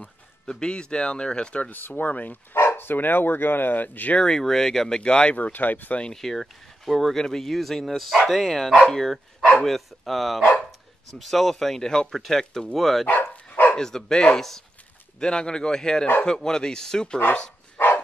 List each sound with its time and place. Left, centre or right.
0.5 s speech: centre
1.7 s speech: left
4.2 s speech: centre
5.5 s speech: left
6.2 s speech: centre